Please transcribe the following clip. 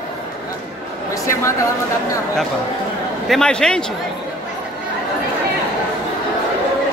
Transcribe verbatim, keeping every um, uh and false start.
Você manda lá mandar pra minha mão. Tá bom. Tem mais gente?